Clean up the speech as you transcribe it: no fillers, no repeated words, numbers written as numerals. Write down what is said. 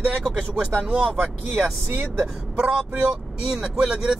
Ed ecco che su questa nuova Kia Ceed, proprio in quella direzione.